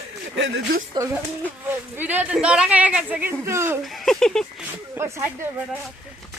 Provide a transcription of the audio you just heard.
দোস্ত ভিডিওতে ধরা খাইয়া গেছে কিন্তু ওই সাইড দিয়ে বেটা।